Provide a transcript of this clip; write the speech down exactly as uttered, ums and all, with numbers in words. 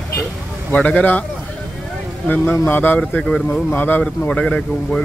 വടകര നിന്ന് നാദാപുരത്തേക്ക് വരുന്നതും നാദാപുരത്ത് നിന്ന് വടകരയ്ക്ക് പോകുമ്പോൾ.